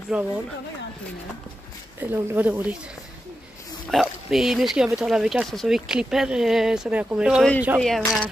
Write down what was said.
Bra val. Eller om det var dåligt. Ja, nu ska jag betala vid kassan så vi klipper sen när jag kommer ut. Då var vi ute igen här.